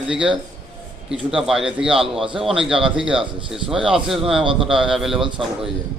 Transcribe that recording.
এদিকে কিছুটা বাইরে থেকে আলু আসে, অনেক জায়গা থেকে আসে, সে সময় আসে, অতটা অ্যাভেলেবল সব হয়ে যায়।